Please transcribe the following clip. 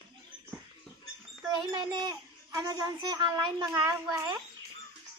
तो यही मैंने अमेज़न से ऑनलाइन मंगाया हुआ है।